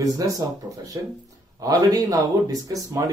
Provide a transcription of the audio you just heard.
Business of profession already ನಾವು discuss ಮಾಡಿ.